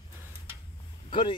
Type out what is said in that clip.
그래.